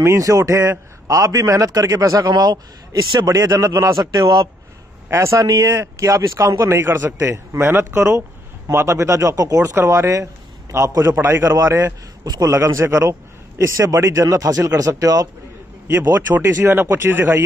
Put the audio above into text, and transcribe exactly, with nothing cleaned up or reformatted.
ज़मीन से उठे हैं। आप भी मेहनत करके पैसा कमाओ, इससे बढ़िया जन्नत बना सकते हो आप। ऐसा नहीं है कि आप इस काम को नहीं कर सकते। मेहनत करो, माता पिता जो आपको कोर्स करवा रहे हैं, आपको जो पढ़ाई करवा रहे हैं, उसको लगन से करो, इससे बड़ी जन्नत हासिल कर सकते हो आप। ये बहुत छोटी सी मैंने आपको चीज़ दिखाई।